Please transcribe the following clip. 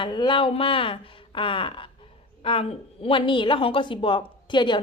ลาวมา งวดนี้ลาวของก็สิบอกเทื่อเดียว